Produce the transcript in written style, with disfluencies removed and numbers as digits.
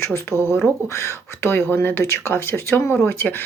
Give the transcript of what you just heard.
Року. Хто його не дочекався в цьому році,